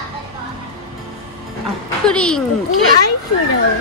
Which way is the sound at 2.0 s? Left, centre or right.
Centre.